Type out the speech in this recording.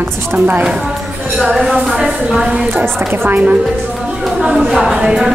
Coś tam daje. To jest takie fajne.